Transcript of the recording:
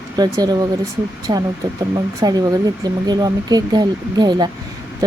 Culture वगैरे खूप छान होतं. तर मग साडी वगैरे घेतली. मग गेलो आम्ही केक घ्यायला. तर.